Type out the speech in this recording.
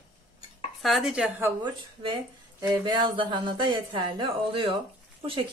Sadece havuç ve beyaz lahana da yeterli oluyor. Bu şekilde.